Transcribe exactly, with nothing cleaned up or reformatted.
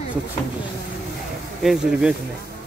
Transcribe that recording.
Э, жеребятины.